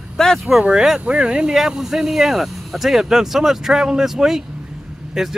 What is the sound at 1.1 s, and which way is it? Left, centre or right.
Speech, centre.